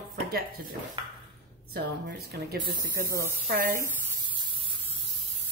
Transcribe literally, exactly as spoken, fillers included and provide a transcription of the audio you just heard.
Forget to do it. So we're just gonna give this a good little spray.